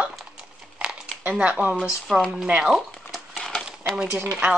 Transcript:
And that one was from Mel. And we did an